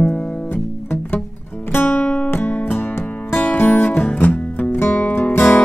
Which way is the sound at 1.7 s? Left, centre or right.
Left.